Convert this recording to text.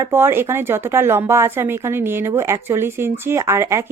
তারপর এখানে যতটা লম্বা আছে আমি এখানে নিয়ে নেব 41 ইঞ্চি, আর 1